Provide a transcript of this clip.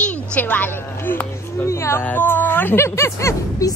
Pinche vale. Mi amor.